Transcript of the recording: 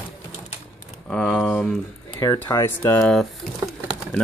Hair tie stuff.